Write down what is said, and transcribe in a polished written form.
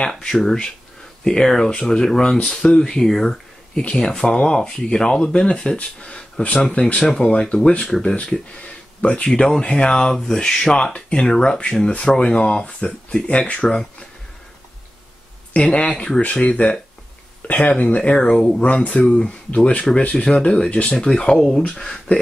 Captures the arrow so as it runs through here, it can't fall off. So you get all the benefits of something simple like the Whisker Biscuit, but you don't have the shot interruption, the throwing off, the extra inaccuracy that having the arrow run through the Whisker Biscuit is going to do. It just simply holds the